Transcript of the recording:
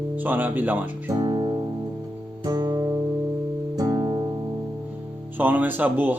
Sonra bir la majör. Sonra mesela bu.